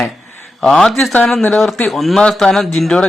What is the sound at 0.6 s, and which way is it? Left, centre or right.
A man's voice, centre.